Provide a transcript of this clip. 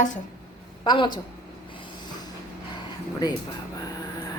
আসো, পা মোছো। ওরে বাবা।